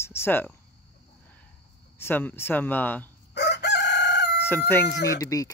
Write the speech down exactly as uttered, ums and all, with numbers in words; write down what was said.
So some, some, uh, some things need to be